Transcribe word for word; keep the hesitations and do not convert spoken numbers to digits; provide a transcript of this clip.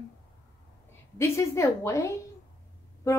This is the way.